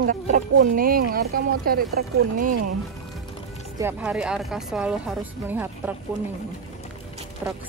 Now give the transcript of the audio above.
Truk kuning, Arka mau cari truk kuning. Setiap hari Arka selalu harus melihat truk kuning. Truk.